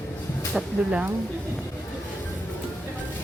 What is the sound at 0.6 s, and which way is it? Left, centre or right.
Speech, centre.